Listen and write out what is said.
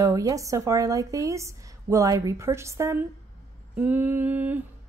So yes, so far I like these. Will I repurchase them?